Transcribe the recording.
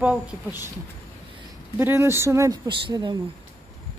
Палки пошли. Бери на шинель, пошли домой.